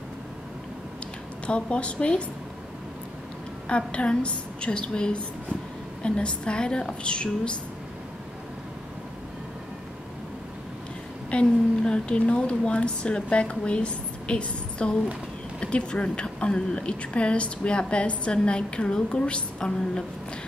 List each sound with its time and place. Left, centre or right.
1.4 s a woman's voice: left
3.6 s a woman's voice: left
11.2 s a woman's voice: left